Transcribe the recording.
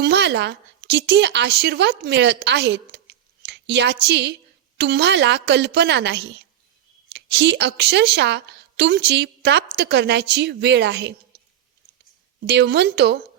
तुम्हाला किती आशीर्वाद मिळत आहेत याची तुम्हाला कल्पना नाही. ही अक्षरशः तुमची प्राप्त करण्याची वेळ आहे. देव म्हणतो.